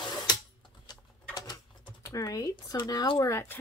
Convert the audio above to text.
All right, so now we're at